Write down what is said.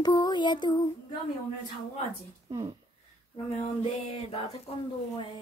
보여도. 은겸이 오늘 자고 가지? 응. 그러면 내일 나 태권도에.